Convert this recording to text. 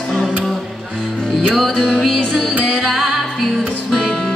You're the reason that I feel this way.